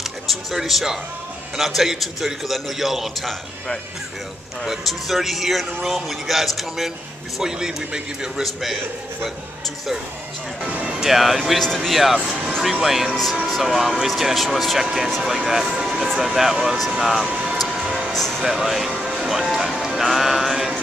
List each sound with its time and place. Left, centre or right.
0.3 s a man's voice: centre
4.6 s a man's voice: centre
10.6 s music: right
11.0 s a man's voice: centre
11.6 s speech: centre
11.9 s a man's voice: centre
17.9 s music: centre
18.4 s speech: centre